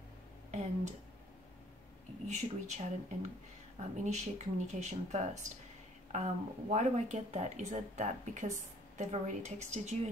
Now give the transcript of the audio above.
And you should reach out and initiate communication first. Why do I get that? Is it that because they've already texted you?